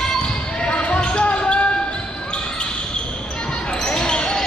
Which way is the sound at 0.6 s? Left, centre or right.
Left.